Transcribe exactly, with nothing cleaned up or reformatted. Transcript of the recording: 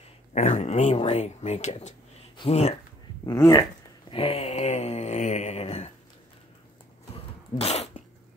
Me, Ray, make it. Yeah, yeah.